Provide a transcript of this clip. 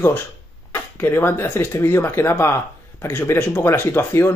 Chicos, quería hacer este vídeo más que nada para que supierais un poco la situación.